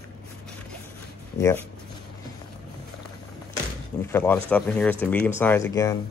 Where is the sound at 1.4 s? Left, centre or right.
Centre.